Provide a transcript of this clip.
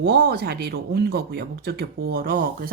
자리로 온 거고요. 목적격 보어로. 그래서.